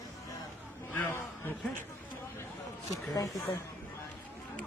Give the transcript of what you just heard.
Yeah. Okay. It's okay. Thank you, sir.